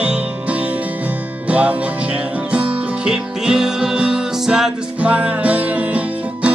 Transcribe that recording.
One more chance to keep you satisfied.